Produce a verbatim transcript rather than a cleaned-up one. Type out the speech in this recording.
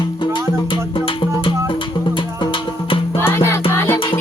ప్రాణం భద్రం కాపాడుకోరా. వానాకాలమిది.